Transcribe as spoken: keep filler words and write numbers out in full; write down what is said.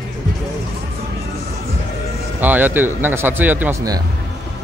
ああ、やってる。なんか撮影やってますね。